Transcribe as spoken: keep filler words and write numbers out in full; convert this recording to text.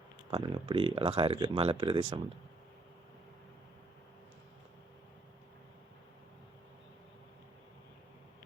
பாருங்கள், எப்படி அழகாக இருக்குது மலை பிரதேசம்.